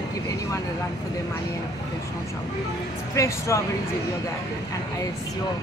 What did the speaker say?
Give anyone a run for their money in a professional shop. It's fresh strawberries with yogurt and ice. Yo.